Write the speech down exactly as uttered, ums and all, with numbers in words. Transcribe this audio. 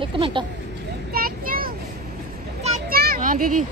एक मिनट। चाचू चाचा। हाँ दीदी।